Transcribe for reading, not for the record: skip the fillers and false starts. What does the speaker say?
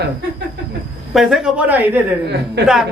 ไปใช้กับบ่ได้เด้อเดี๋ยวนี้ดัง